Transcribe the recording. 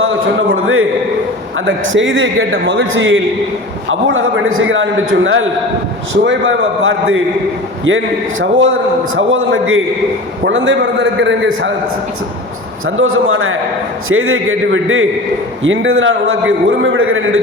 சொன்ன பொழுது அந்த செய்தியை கேட்ட மகிழ்ச்சியில் அபூலஹப் என்ன செய்கிறான் என்று சொன்னால், சுவைபாவை பார்த்து, என் சகோதரனுக்கு குழந்தை பிறந்திருக்கிற சந்தோஷமான செய்தியை கேட்டுவிட்டு இன்று நான் உனக்கு உரிமை விடுகிறேன் என்று.